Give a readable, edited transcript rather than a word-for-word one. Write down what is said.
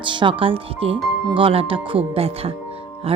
সকাল থেকে গলাটা খুব ব্যথা, আর